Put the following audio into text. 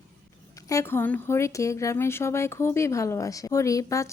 এখন হরিকে গ্রামের সবাই খুবই ভালোবাসে। হরি।